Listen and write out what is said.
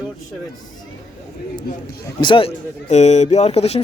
George, evet. Mesela bir arkadaşım.